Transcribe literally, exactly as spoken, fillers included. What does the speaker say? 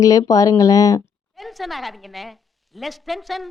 நீங்களே பாருங்களேன். டென்ஷன் ஆகாதீங்க, லெஸ் டென்ஷன்.